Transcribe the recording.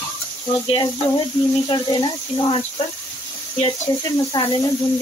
और गैस जो है धीमी कर देना, स्लो आंच पर ये अच्छे से मसाले में भुन।